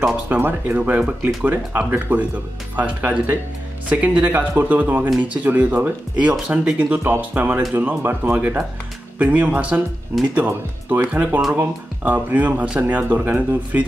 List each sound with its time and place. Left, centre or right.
0.3 s speech: right